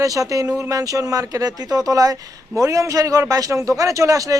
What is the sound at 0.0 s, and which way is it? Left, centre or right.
Speech, right.